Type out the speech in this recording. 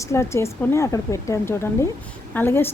ఇలా చేసుకొని అక్కడ పెట్టాను చూడండి. అలాగే.